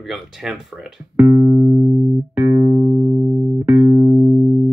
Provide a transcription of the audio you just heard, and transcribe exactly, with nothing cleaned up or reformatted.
Be on the tenth fret.